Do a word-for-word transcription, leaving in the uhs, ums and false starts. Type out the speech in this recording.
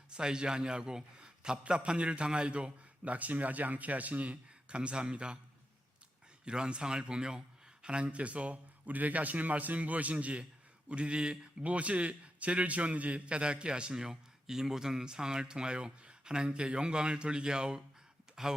쌓이지 아니하고 답답한 일을 당하여도 낙심하지 않게 하시니 감사합니다. 이러한 상황을 보며 하나님께서 우리에게 하시는 말씀이 무엇인지, 우리들이 무엇이 죄를 지었는지 깨닫게 하시며 이 모든 상황을 통하여 하나님께 영광을 돌리게 하오.